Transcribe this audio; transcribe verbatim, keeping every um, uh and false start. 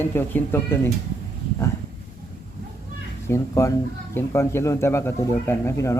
ยนตัวเขียนตกตัวนี้ อ่ะ เขียนก่อนเขียนก่อนเขียนรุ่นแต่ว่าก็ตัวเดียวกันนะพี่น้อง.